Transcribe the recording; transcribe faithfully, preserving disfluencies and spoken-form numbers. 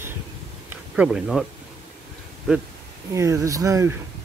Probably not. But yeah, there's no.